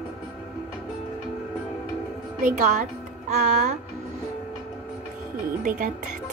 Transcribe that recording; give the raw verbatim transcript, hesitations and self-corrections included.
They got uh, they got.